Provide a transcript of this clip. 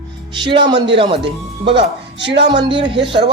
शिळा मंदिरामध्ये. बघा, शिळा मंदिर हे सर्वात